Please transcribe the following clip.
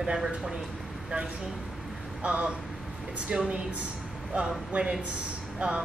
November 2019. It still needs, when it's